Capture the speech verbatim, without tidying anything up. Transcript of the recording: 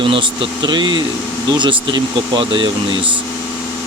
дев'яносто три, дуже стрімко падає вниз.